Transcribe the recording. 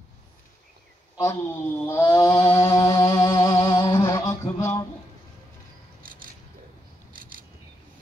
الله أكبر.